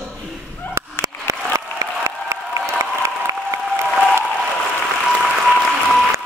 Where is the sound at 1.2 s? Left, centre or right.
Right.